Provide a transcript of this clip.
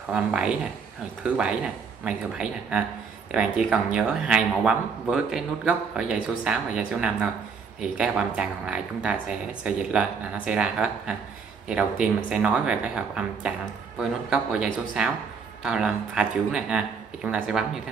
Hợp âm 7 nè, thứ bảy nè, mây thứ bảy nè ha. Thì bạn chỉ cần nhớ hai mẫu bấm với cái nốt gốc ở dây số 6 và dây số 5 thôi, thì cái hợp âm chặn còn lại chúng ta sẽ xê dịch lên là nó sẽ ra hết ha. Thì đầu tiên mình sẽ nói về cái hợp âm chặn với nốt gốc ở dây số 6, đó là phả trưởng này ha. Thì chúng ta sẽ bấm như thế.